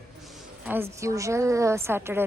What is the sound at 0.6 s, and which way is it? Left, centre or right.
A woman's voice, centre.